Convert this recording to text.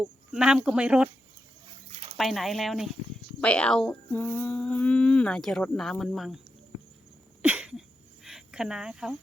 น้ำก็ไม่รด ไปไหนแล้วนี่ ไปเอา น่าจะรดน้ำมันมัง คะน้าเขา